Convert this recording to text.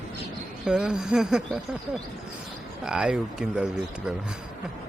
아이, 웃긴다, 이 새끼들.